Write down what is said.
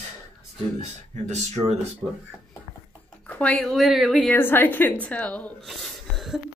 Let's do this. I'm gonna destroy this book. Quite literally, as I can tell.